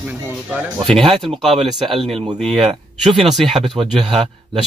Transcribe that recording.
من هون وطالع. وفي نهاية المقابلة سألني المذيع شو في نصيحة بتوجهها.